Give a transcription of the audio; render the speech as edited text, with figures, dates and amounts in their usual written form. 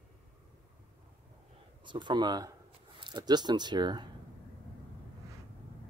So from a distance here,